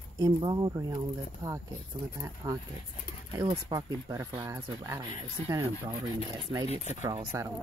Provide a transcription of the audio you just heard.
Embroidery on the pockets, on the back pockets. Like little sparkly butterflies or I don't know, some kind of embroidery mess. Maybe it's a cross, I don't know.